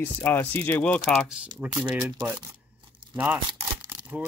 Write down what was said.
CJ Wilcox, rookie rated, but not who.